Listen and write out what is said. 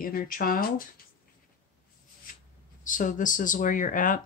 Inner child. So this is where you're at.